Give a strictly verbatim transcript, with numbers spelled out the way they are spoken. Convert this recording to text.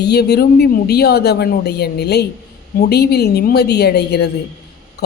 செய்ய விரும்பி முடியாதவனுடைய நிலை முடிவில் நிம்மதியடைகிறது.